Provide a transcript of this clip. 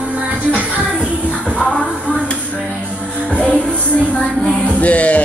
Yeah.